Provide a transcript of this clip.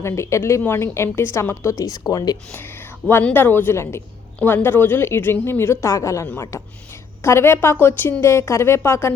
Early morning empty స్టమక్తో తీసుకోండి. 100 రోజులండి, 100 రోజులు ఈ డ్రింక్ని మీరు తాగాలన్నమాట. కరివేపాకు వచ్చిందే, కరివేపాకు అని.